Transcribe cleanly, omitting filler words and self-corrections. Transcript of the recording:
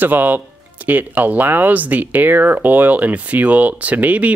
Of all, it allows the air, oil, and fuel to maybe